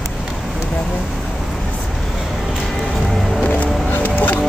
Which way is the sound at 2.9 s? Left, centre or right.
Centre.